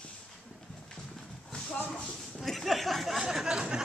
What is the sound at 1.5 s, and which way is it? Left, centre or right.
Shuffle, centre.